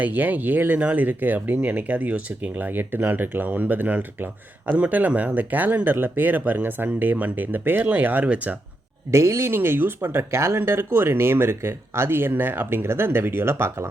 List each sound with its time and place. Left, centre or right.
0.0 s speech: right
9.1 s speech: right